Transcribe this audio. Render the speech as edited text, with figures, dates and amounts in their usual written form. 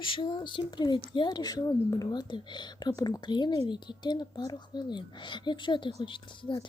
Всім привіт! Я вирішила намалювати прапор України і відійти на пару хвилин. Якщо ти хочеш знати,